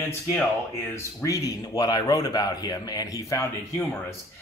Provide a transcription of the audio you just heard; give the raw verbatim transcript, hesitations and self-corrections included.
Vince Gill is reading what I wrote about him, and he found it humorous.